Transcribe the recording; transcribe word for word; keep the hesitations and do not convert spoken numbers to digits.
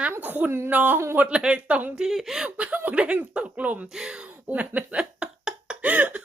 ำขุ่นนองหมดเลยตรงที่ป้าหมวกแดงตกหล่ม